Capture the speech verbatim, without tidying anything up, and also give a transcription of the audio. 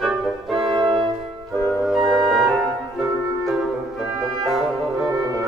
(no speech)